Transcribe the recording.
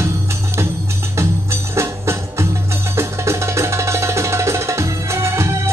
(no speech)